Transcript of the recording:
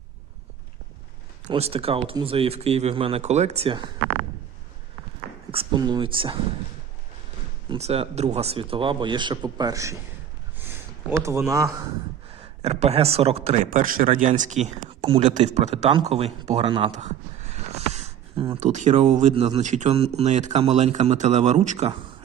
Ось така от в музеї в Києві в мене колекція експонується. Ну, це Друга світова, бо є ще по першій. От вона, РПГ-43, перший радянський кумулятив протитанковий по гранатах. Тут хірово видно, значить, у неї така маленька металева ручка.